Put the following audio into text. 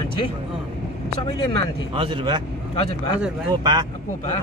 मान्छे सबैले मान्थे। हजुर बा। हजुर बा। कोपा। कोपा।